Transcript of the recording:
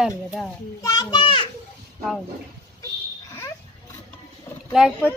కదా. అవును, లేకపోతే.